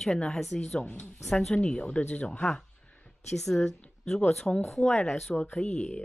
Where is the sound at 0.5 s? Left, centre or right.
Left.